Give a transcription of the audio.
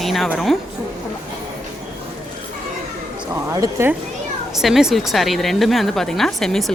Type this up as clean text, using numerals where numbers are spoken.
மெயினாக வரும். ஸோ அடுத்து semi silk saree. இது ரெண்டுமே வந்து பார்த்திங்கன்னா செமி.